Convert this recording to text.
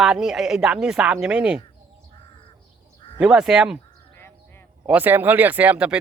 านนี่ไอ้ดำนี่สามใช่ไหมนี่ หรือว่าแซม อ๋อแซมเขาเรียกแซมแต่เป็น